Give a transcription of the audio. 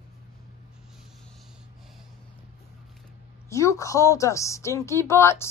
You called us stinky butts?